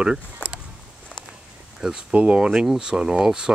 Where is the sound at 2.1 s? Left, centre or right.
Right.